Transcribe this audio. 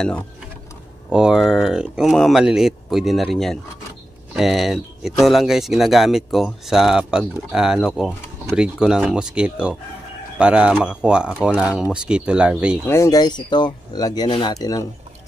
Ano, or yung mga maliliit, pwede na rin yan. And ito lang guys ginagamit ko sa pag ano ko, breed ko ng mosquito para makakuha ako ng mosquito larvae. Ngayon guys, ito, lagyan na natin ng